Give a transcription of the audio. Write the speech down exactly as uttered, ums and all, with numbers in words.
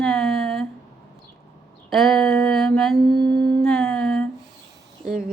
Âmennâ. Evet.